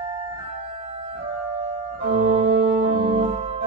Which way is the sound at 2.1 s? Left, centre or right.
Right.